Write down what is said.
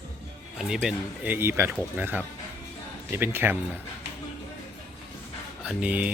อันนี้เป็น AE 86นะครับ นี่เป็น cam นะ อันนี้